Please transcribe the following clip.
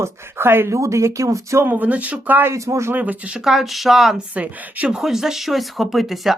Хай люди, які в цьому, вони шукають можливості, шукають шанси, щоб хоч за щось схопитися.